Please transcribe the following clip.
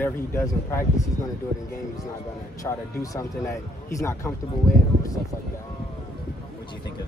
Whatever he does in practice, he's going to do it in game. He's not going to try to do something that he's not comfortable with or stuff like that. What do you think of